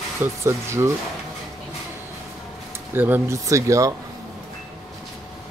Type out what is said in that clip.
Ça, c'est le jeu. Il y a même du Sega.